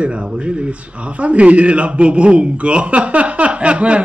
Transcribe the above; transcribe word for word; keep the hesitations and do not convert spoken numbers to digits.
Napoli, vedi che ah, fammi vedere la Bobonco. Eh, quella.